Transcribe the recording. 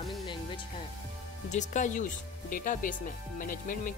Language है जिसका use database में मैनेजमेंट में।